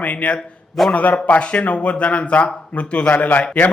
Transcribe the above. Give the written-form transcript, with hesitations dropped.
महिन्यात 2590 जणांचा मृत्यू झालेला आहे. या.